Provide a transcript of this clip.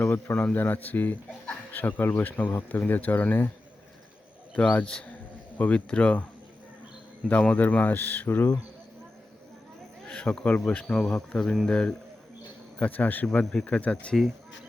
প্রণাম জানাচ্ছি সকল বৈষ্ণব ভক্তবৃন্দের চরণে। তো আজ পবিত্র দামোদর মাস শুরু। সকল বৈষ্ণব ভক্তবৃন্দের কাছে আশীর্বাদ ভিক্ষা চাচ্ছি।